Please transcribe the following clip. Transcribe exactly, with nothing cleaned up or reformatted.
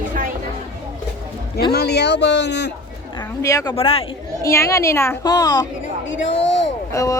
อย่ามาเลี้ยวเบิง อ้าวเดียวกับบ่ได้อีหยังอันนี้นะห่อ ดีโด เออ